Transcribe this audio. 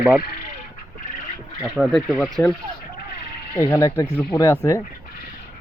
আপনারা দেখতে পাচ্ছেন এখানে একটা কিছু পড়ে আছে।